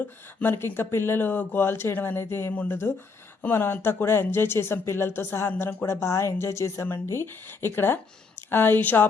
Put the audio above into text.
మనకి ఇంకా పిల్లలు గోల చేయడం అనేది ఏముండదు. మనం అంతా కూడా ఎంజాయ్ చేసాం, పిల్లలతో సహా అందరం కూడా బాగా ఎంజాయ్ చేసామండి. ఇక్కడ ఈ షాప్.